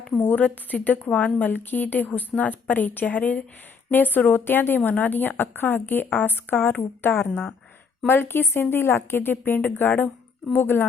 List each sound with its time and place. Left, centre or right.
0.2 s a woman's voice: left
2.0 s a woman's voice: left
3.9 s a woman's voice: left
8.7 s a woman's voice: left